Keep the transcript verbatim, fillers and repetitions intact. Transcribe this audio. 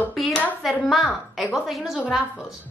Το πήρα θερμά. Εγώ θα γίνω ζωγράφος.